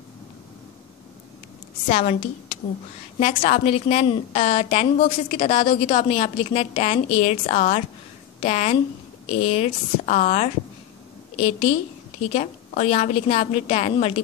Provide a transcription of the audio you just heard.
72। Next आपने लिखना है 10 बॉक्सेस की तादाद होगी, तो आपने यहाँ पे लिखना है 10 eights are 10 eights are 80, ठीक है। और यहाँ पे लिखना है आपने 10 मल्टी।